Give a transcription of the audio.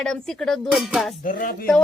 Madam तिकडं 2 तास.